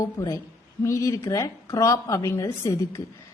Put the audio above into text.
கோப்புறை. மீதி இருக்கிற கிராப் அப்படிங்கிறது செதுக்கு.